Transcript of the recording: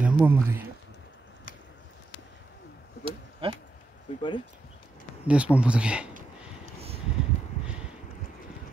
སྦོམ་པོ་འདུག་འདི་སྦོམ་པོ་འདུག་གས།